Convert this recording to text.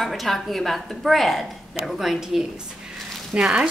We're talking about the bread that we're going to use. Now I